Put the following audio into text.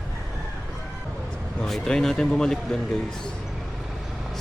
Okay, try natin bumalik doon, guys.